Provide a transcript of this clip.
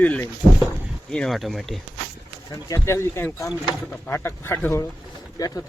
લઈને ઈણ વાટો માટે. કારણ કે અત્યારે સુધી કાંઈ કામ નથી કરતો, ફાટક ફાટો બેઠો.